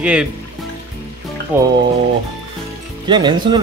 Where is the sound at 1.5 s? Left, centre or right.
Centre.